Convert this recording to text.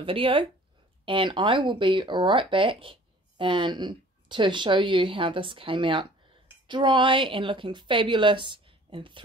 Video, and I will be right back and to show you how this came out dry and looking fabulous in.